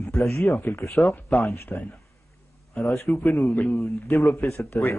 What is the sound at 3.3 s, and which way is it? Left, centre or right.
Speech, left.